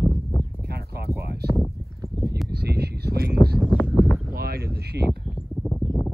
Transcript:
Counterclockwise. And you can see she swings wide of the sheep.